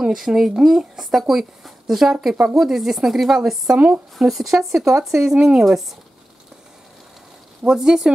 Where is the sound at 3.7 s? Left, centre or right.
Right.